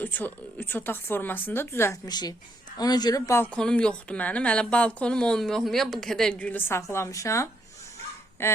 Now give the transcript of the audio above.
Üç otaq formasında düzəltmişik. Ona görə balkonum yoxdur mənim. Hələ balkonum olmaya olmaya bu qədər gülü saxlamışam.